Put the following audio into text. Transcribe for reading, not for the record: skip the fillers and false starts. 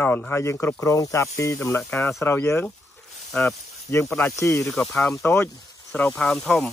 ហើយយើងគ្រប់គ្រងចាប់ពីដំណាក់កាលស្រូវយើងផ្ដាច់ជីឬក៏ផើមតូចស្រូវផើមធំ។